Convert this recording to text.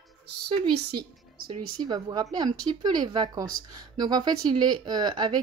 Celui-ci. Celui-ci va vous rappeler un petit peu les vacances. Donc en fait, il est avec